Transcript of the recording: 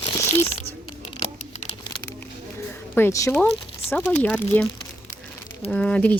6. Печиво савоярді.